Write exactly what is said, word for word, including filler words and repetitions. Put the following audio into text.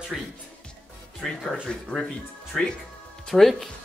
Treat. Trick or treat. Repeat. Trick. Trick.